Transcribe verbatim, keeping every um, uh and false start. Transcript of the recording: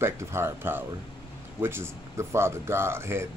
Respective higher power, which is the Father Godhead.